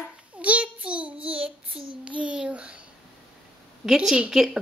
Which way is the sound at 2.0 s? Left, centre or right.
Right.